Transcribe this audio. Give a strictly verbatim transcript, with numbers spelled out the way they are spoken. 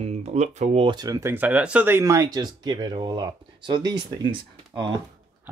Look for water and things like that. So they might just give it all up. So these things are